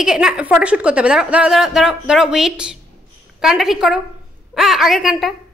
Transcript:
না, ফটোশ্যুট করতে হবে। দাঁড়াও দাঁড়াও দাঁড়াও দাঁড়াও দাঁড়াও, ওয়েট, কানটা ঠিক করো। আগের কানটা।